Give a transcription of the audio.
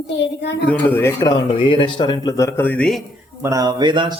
ఇది ఉండదు, ఎక్కడ ఉండదు, ఏ రెస్టారెంట్లో దొరకదు ఇది. మన వేదాంశ్.